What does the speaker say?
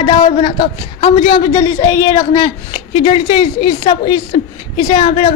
और बनाता हूँ। अब मुझे यहाँ पे जल्दी से ये रखना है कि जल्दी से इसे यहाँ पे।